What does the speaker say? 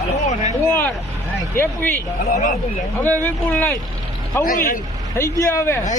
16, 21. હવે વિપુલ નહીં, 26 થઈ ગયા હવે.